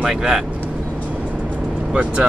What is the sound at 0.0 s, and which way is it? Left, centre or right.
Speech, centre.